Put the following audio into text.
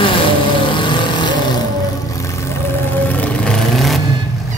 (no speech)